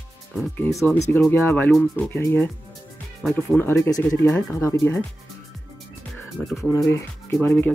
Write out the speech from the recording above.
Okay, सो अब speaker हो गया, वॉल्यूम तो क्या ही है, माइक्रोफोन अरे कैसे कैसे दिया है, कहाँ कहाँ पे दिया है, माइक्रोफोन अरे के बारे में क्या।